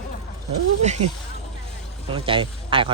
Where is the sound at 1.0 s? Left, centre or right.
Right.